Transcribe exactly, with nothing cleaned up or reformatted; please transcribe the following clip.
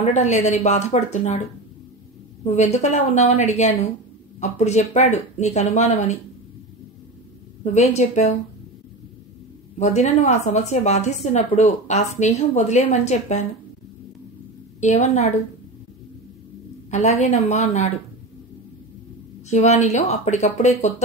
ఉండటం లేదని బాధపడుతున్నాడు. నువ్వెందుకలా ఉన్నావని అడిగాను. అప్పుడు చెప్పాడు నీకు అనుమానమని. నువ్వేం చెప్పావు? వదినను ఆ సమస్య బాధిస్తున్నప్పుడు ఆ స్నేహం వదిలేయమని చెప్పాను. ఏమన్నాడు? అలాగేనమ్మా అన్నాడు. శివానీలో అప్పటికప్పుడే కొత్త